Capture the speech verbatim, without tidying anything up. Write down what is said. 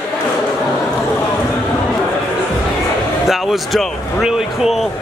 That was dope. Really cool.